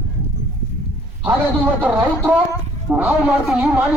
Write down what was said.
ಹಾಗಾಗಿ ಇವತ್ತು ರೈತರು ನಾವು ಮಾಡ್ತೀವಿ, ನೀವು ಮಾಡಿ.